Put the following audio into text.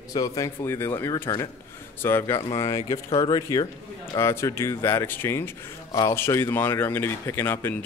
So thankfully they let me return it. So I've got my gift card right here to do that exchange. I'll show you the monitor I'm going to be picking up in